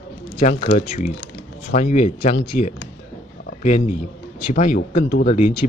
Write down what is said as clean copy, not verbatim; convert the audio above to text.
将可取穿越疆界便利，期盼有更多的年轻。